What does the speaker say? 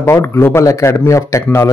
About Global Academy of Technology.